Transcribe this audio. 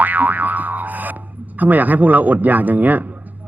ถ้าไม่อยากให้พวกเราอดอยากอย่างเงี้ย